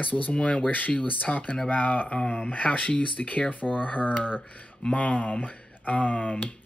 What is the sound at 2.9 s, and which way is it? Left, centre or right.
Speech, left.